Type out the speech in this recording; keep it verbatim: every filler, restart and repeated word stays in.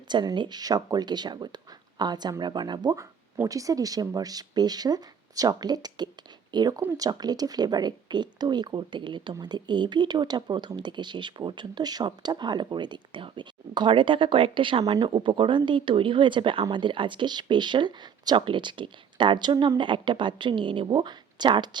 চ্যানেলে সকলকে স্বাগত। আজ আমরা বানাবো পঁচিশে December special chocolate cake. এরকম চকলেটি ফ্লেভারের কেক তৈরি করতে গেলে তোমাদের এই ভিডিওটা প্রথম থেকে শেষ পর্যন্ত সবটা ভালো করে দেখতে হবে। ঘরে থাকা কয়েকটা সামান্য উপকরণ দিয়ে তৈরি হয়ে যাবে আমাদের আজকে special chocolate cake. তার জন্য আমরা একটা পাত্রে নিয়ে নেব চার।